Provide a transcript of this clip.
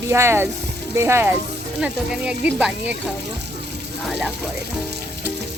বিহায়াজ বেহায়াজ। না, তোকে আমি একদিন বানিয়ে খাওয়াবো। আলা করে না।